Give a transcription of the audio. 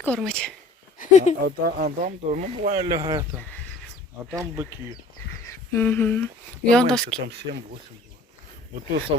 Кормить. А там, то, ну, буває, лягає там. А там бики. Угу. Там менше, там 7-8 було. Ото.